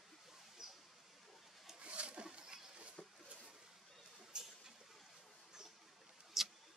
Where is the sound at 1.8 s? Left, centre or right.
Right.